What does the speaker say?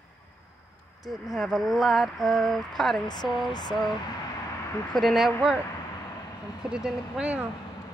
Didn't have a lot of potting soil, so we put in that work and put it in the ground.